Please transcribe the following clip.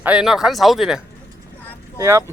อันนี้น็อตขันเสาติเนี่ย นี่ครับ